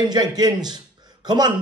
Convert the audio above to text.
Jenkins, Commander.